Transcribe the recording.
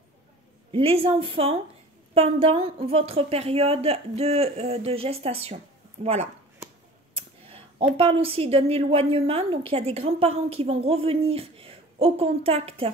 les enfants pendant votre période de gestation. Voilà. On parle aussi d'un éloignement, donc il y a des grands-parents qui vont revenir au contact.